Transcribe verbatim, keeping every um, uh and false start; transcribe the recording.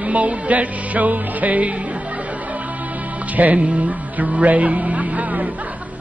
Modeshote Tendre.